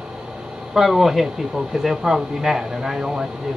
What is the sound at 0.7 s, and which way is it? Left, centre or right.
Speech, centre.